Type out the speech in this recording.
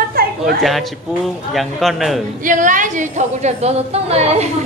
Ôi chả chị bu yang con nữa. Yang lái gì thầu cũng trở tôi tông này.